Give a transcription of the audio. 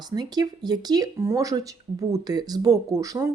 Які можуть бути з боку.